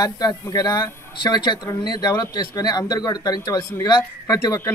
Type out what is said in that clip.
చారిత్రాత్మకమైన శివక్షేత్రాన్ని డెవలప్ చేసుకొని అందరూ కూడా తరించవలసిందిగా ప్రతి ఒక్కరిని.